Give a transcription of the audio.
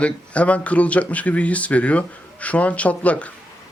Hemen kırılacakmış gibi his veriyor. Şu an çatlak.